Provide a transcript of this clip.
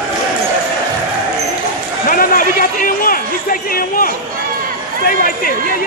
No, we got the N1. We take the N1. Stay right there. Yeah.